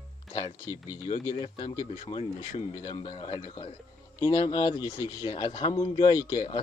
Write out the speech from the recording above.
ترتیب ویدیو گرفتم که به شما نشون بدم مراحل کاره. اینم از resection، از همون جایی که.